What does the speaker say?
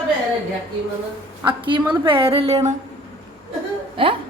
അക്കീമെന്ന് പേരല്ലേണ്? ഏ?